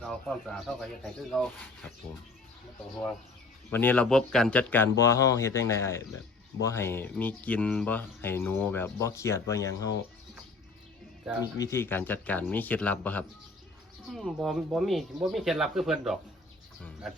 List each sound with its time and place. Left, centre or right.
0.0 s speech: centre
3.7 s speech: centre
11.5 s speech: centre